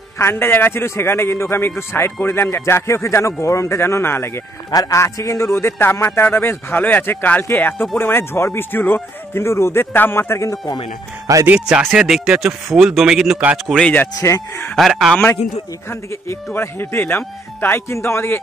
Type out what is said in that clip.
ঠান্ডা জায়গা ছিল সেখানে কিন্তু ওকে আমি একটু সাইড করে দিলাম, যাকে ওকে যেন গরমটা যেন না লাগে। আর আজকে কিন্তু রোদের তাপমাত্রাটা বেশ ভালোই আছে। কালকে এত পরিমাণে ঝড় বৃষ্টি হলো কিন্তু রোদের তাপমাত্রা কিন্তু কমে না। আর এদিকে চাষিরা দেখতে পাচ্ছ ফুল দমে কিন্তু কাজ করেই যাচ্ছে। আর আমরা কিন্তু এখান থেকে একটু বার হেঁটে এলাম, তাই কিন্তু আমাদেরকে।